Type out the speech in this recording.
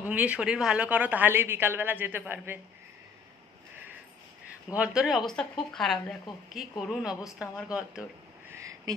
ঘুমিয়ে শরীর ভালো করো, তাহলেই বিকালবেলা যেতে পারবে। ঘরদোরের অবস্থা খুব খারাপ, দেখো কি করুণ অবস্থা আমার ঘরদোর।